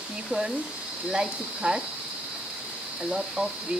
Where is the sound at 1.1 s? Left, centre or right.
Centre.